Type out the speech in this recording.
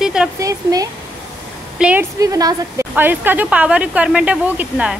दूसरी तरफ से इसमें प्लेट्स भी बना सकते हैं। और इसका जो पावर रिक्वायरमेंट है वो कितना है?